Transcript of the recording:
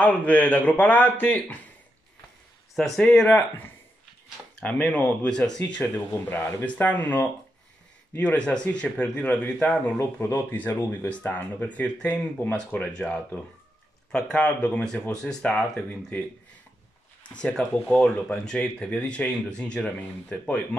Salve da Cropalati, stasera almeno due salsicce le devo comprare. Quest'anno io le salsicce, per dire la verità, non l'ho prodotti i salumi quest'anno perché il tempo mi ha scoraggiato. Fa caldo come se fosse estate, quindi sia capocollo, pancetta e via dicendo, sinceramente. Poi